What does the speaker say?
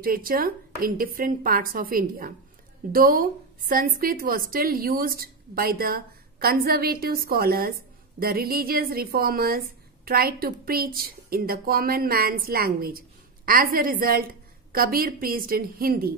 Literature in different parts of India. Though Sanskrit was still used by the conservative scholars, the religious reformers tried to preach in the common man's language. As a result, Kabir preached in Hindi.